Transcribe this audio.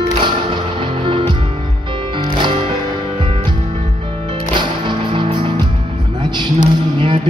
В ночном небе.